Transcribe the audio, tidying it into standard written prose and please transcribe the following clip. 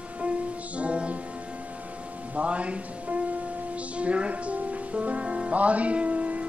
Soul, mind, spirit, body.